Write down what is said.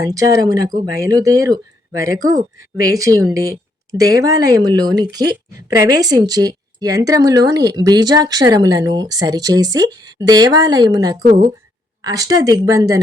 సంచారమునకు బయలుదేరు వరకు వేచియుండి దేవాలయములోనికి ప్రవేశించి యంత్రములోని బీజాక్షరములను సరిచేసి దేవాలయమునకు అష్టదిగ్బంధన.